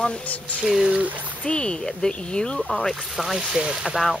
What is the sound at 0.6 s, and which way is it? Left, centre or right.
Speech, right.